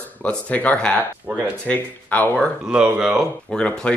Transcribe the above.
Let's take our hat. We're gonna take our logo. We're gonna place